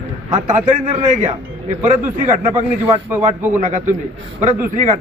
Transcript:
हा तातडी निर्णय घ्या. हे परत दुसरी घटना बघण्याची वाट बघू नका तुम्ही. परत दुसरी घटना.